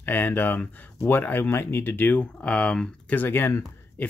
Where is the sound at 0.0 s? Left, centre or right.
Left.